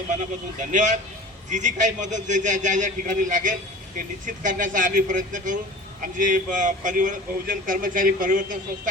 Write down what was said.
मनापासून धन्यवाद. जी जी काही मदत ज्या ज्या ज्या ज्या ठिकाणी लागेल ते निश्चित करण्याचा आम्ही प्रयत्न करू. आमचे बहुजन कर्मचारी परिवर्तन संस्था.